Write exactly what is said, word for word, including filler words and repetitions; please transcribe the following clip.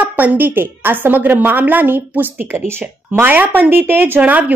પંડિતે આ સમગ્ર મામલાની પુષ્ટિ કરી છે. માયા પંડિતે જણાવ્યું.